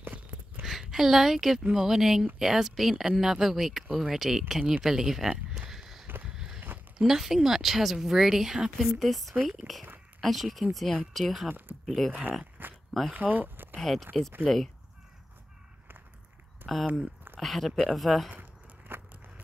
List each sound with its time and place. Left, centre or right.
0.7 s a woman's voice: centre
5.7 s walk: centre
7.0 s speech: centre
9.0 s speech: centre
12.1 s speech: right
12.6 s oink: right
13.1 s speech: right
13.7 s speech: centre
16.6 s speech: centre
18.3 s biting: right